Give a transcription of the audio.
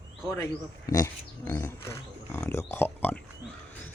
เคาะได้อยู่ครับ นี่เอออ๋อเดี๋ยวเคาะก่อน